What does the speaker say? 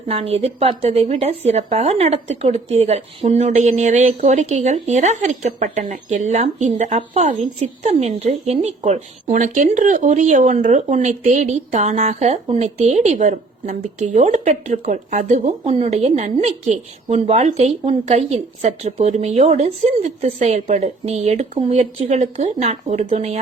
நான் எதிர்பார்த்ததை விட சிறப்பாக நடத்தி கொடுத்தீர்கள். உன்னுடைய நிறைய கோரிக்கைகள் நிராகரிக்கப்பட்டன. எல்லாம் இந்த அப்பாவின் சித்தம் என்று எண்ணிக்கொள். உனக்கென்று உரிய ஒன்று உன்னை தேடி தானாக உன்னை தேடி வரும். நம்பிக்கையோடு பெற்றுக்கொள். அதுவும் உன்னுடைய நன்மைக்கே. உன் வாழ்க்கை உன் கையில். சற்று பொறுமையோடு சிந்தித்து செயல்படு. நீ எடுக்கும் முயற்சிகளுக்கு நான் உறுதுணையாக.